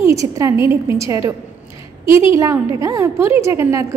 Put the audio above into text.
ఈ చిత్రాన్ని నిర్మించారు. ఇది ఇలా ఉండగా పూరి జగన్నాథ్.